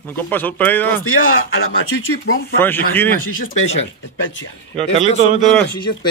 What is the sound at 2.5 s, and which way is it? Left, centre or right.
Speech, centre.